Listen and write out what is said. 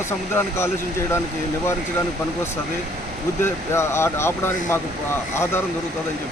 సముద్రాన్ని కాలుష్యం చేయడానికి నివారించడానికి పనికొస్తుంది, ఆపడానికి మాకు ఆధారం దొరుకుతుందని చెప్పి.